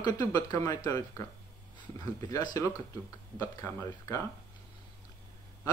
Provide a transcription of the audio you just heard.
כתוב בת כמה הייתה רבקה. אז בגלל שלא כתוב בת כמה רבקה,